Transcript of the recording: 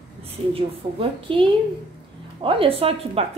Acendi o fogo aqui. Olha só que bacana.